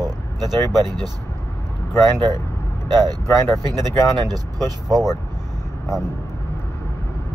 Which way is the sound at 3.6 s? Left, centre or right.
Right.